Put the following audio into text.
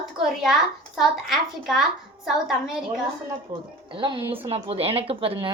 Korea, South Africa, South America. ஒன்று சொன்னால் போதும், எல்லாம் மூணு சொன்னால் போதும். எனக்கு பாருங்க.